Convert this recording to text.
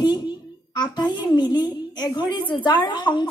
আটাইয়ে মিলি এঘৰী যুঁজাৰ।